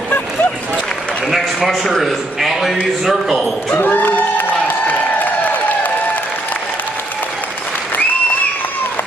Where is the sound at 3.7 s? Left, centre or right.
Left.